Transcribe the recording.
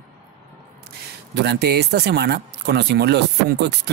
Durante esta semana conocimos los Funko exclusivos.